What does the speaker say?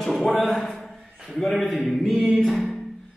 Your water, have you got everything you need?